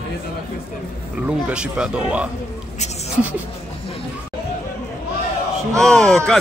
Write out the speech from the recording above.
Lungă și pe a doua. Oh,